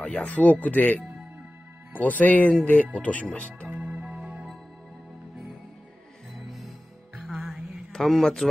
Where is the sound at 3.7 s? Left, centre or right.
Centre.